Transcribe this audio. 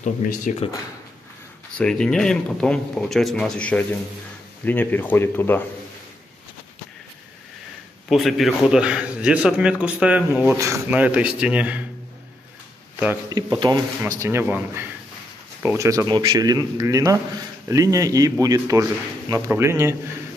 Потом вместе как соединяем, потом получается у нас еще один линия переходит туда. После перехода здесь отметку ставим, ну вот на этой стене. Так, и потом на стене ванны. Получается одна общая длина, линия, и будет тоже направление.